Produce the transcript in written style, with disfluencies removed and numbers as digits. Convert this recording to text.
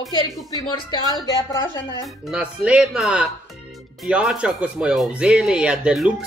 Kjer kupi morske alge pražene? Naslednja pijača, ko smo jo vzeli, je Deluxe.